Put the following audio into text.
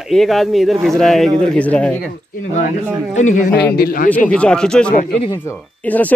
एक आदमी इधर खींच रहा है, एक इधर खींच रहा है। इसको खींचो, खींचो इसको। इस रस्से।